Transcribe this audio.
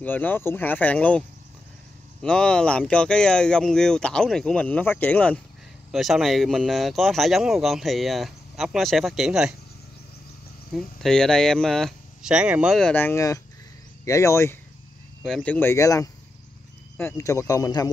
Rồi nó cũng hạ phèn luôn. Nó làm cho cái rong rêu tảo này của mình nó phát triển lên. Rồi sau này mình có thả giống không con thì ốc nó sẽ phát triển thôi. Thì ở đây em sáng em mới đang gãy vôi, rồi em chuẩn bị gãy lăng cho bà con mình tham.